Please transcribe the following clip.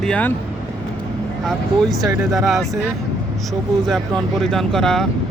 আর ওই সাইডে যারা আছে সবুজ অ্যাপ্রন পরিধান করা।